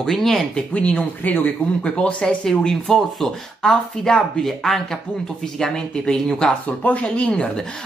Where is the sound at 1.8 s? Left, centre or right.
Centre.